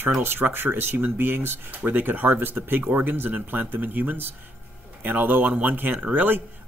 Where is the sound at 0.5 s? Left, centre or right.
Right.